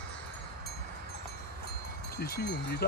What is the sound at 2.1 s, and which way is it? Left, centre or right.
Speech, left.